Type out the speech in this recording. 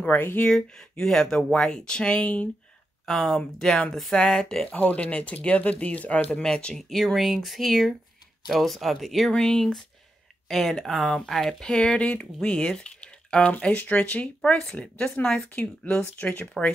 Right here, you have the white chain down the side that holding it together. These are the matching earrings here. Those are the earrings. And I paired it with a stretchy bracelet. Just a nice, cute little stretchy